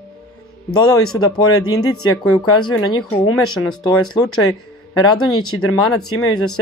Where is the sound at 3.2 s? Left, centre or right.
Left.